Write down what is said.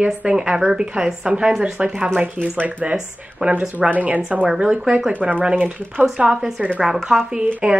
Thing ever, because sometimes I just like to have my keys like this when I'm just running in somewhere really quick, like when I'm running into the post office or to grab a coffee. And